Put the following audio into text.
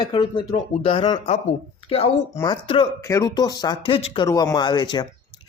ખેડૂત મિત્રો ઉદાહરણ આપું કે આવું માત્ર ખેડૂતો સાથે જ કરવામાં આવે છે.